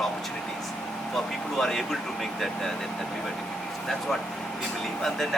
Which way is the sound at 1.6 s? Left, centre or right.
Centre.